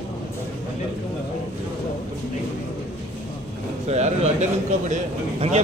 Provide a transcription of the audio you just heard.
So ಯಾರು ಅಡ್ಡ ನಿಂತ್ಕೋಬೇಡಿ. ಹಂಗೆ.